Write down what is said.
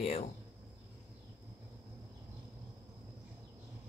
You.